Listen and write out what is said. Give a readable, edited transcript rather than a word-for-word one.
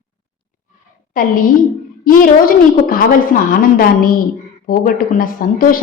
తల్లి, ఈరోజు నీకు కావలసిన ఆనందాన్ని, పోగొట్టుకున్న సంతోషాన్ని.